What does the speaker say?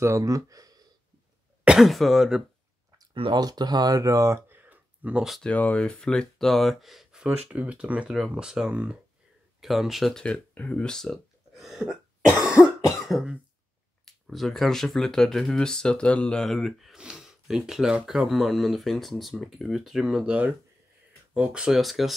Sen för allt det här måste jag ju flytta först ut ur mitt rum och sen kanske till huset. Så kanske flyttar till huset eller i klädkammaren, men det finns inte så mycket utrymme där. Och så jag ska